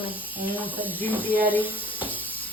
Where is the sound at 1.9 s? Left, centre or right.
Centre.